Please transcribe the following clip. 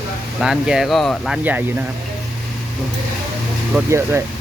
ร้านแกก็ร้านใหญ่อยู่นะครับ รถเยอะด้วย